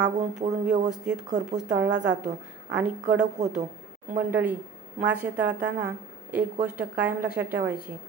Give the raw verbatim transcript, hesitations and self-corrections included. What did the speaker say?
मागून पुढून व्यवस्थित खरपूस तळला जातो आणि कडक होतो. मंडळी, मासे तळताना एक गोष्ट कायम लक्षात ठेवायची.